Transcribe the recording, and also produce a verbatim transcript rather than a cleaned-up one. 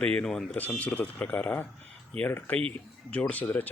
ಏನು ಅಂದರೆ, ಸಂಸ್ಕೃತದ ಪ್ರಕಾರ ಎರಡು ಕೈ ಜೋಡಿಸಿದ್ರೆ.